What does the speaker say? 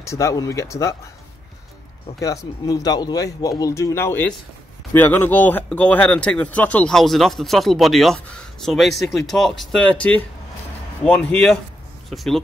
To that when we get to that. Okay, that's moved out of the way. What we'll do now is we are going to go ahead and take the throttle housing off, the throttle body off. So basically Torx 30, one here. So if you look